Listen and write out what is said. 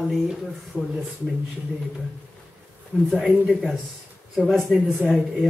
Leben, volles Menschenleben. Unser Endegass, so was nennen sie heute.